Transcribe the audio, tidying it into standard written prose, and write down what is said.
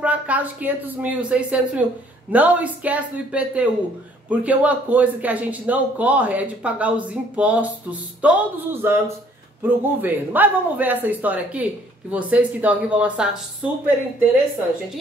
Uma casa de 500 mil, 600 mil. Não esquece do IPTU, porque uma coisa que a gente não corre é de pagar os impostos todos os anos para o governo. Mas vamos ver essa história aqui, que vocês que estão aqui vão achar super interessante, gente.